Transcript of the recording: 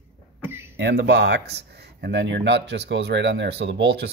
and the box, and then your nut just goes right on there. So the bolt just